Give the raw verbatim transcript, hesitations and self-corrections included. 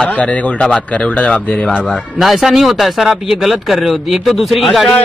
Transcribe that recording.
बात कर रहे हैं, उल्टा बात कर रहे हैं, उल्टा जवाब दे रहे हैं बार बार। ना, ऐसा नहीं होता है सर, आप ये गलत कर रहे हो। एक तो दूसरे की गाड़ी।